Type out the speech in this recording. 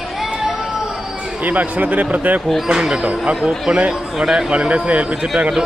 ഈ ഭക്ഷണത്തിന് പ്രത്യേക കൂപ്പൺ ഉണ്ട് കേട്ടോ. ആ കൂപ്പണ് ഇവിടെ വളണ്ടിയേഴ്സിനെ ഏൽപ്പിച്ചിട്ട് അങ്ങോട്ട്.